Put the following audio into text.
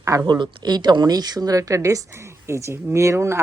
আর হলুদ, এইটা অনেক সুন্দর একটা ড্রেস। এই যে মেরুন।